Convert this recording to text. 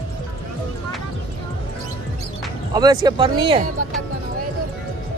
अब इसके पर नहीं है।